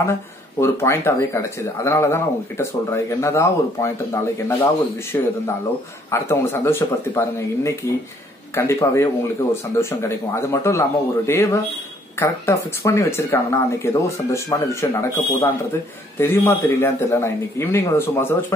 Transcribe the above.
ஒரு பாயிண்டாவே கிடைச்சது. அதனாலதான் நான் உங்ககிட்ட சொல்றேன், என்னதான் ஒரு பாயிண்ட் இருந்தாலும் என்னதான் ஒரு விஷயம் இருந்தாலும் அடுத்தவங்களை சந்தோஷப்படுத்தி பாருங்க. இன்னைக்கு கண்டிப்பாவே உங்களுக்கு ஒரு சந்தோஷம் கிடைக்கும். அது மட்டும் இல்லாம ஒரு டேவை கரெக்டா ஃபிக்ஸ் பண்ணி வச்சிருக்காங்கன்னா அன்னைக்கு ஏதோ ஒரு சந்தோஷமான விஷயம் நடக்க போதான்றது தெரியுமா தெரியலையான்னு தெரியல. நான் இன்னைக்கு ஈவினிங் வந்து சும்மா சர்ச்.